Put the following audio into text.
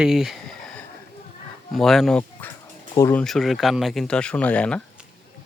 এই ভয়ানক করুণ সুরের কান্না কিন্তু আর শোনা যায় না।